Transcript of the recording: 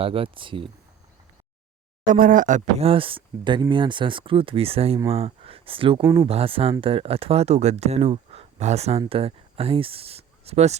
સ્વાગત છે. તમારા અભ્યાસ દરમિયાન સંસ્કૃત વિષયમાં શ્લોકોનું ભાષાંતર અથવા તો ગદ્યનું ભાષાંતર અહીં સ્પષ્ટ.